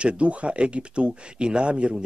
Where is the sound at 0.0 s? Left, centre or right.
Right.